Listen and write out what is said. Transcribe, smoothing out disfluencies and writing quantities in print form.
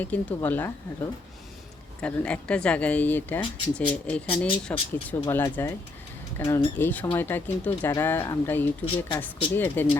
কিন্তু বলা আরও, কারণ একটা জায়গায় এটা যে এখানেই সব কিছু বলা যায়। কারণ এই সময়টা কিন্তু যারা আমরা ইউটিউবে কাজ করি এদের।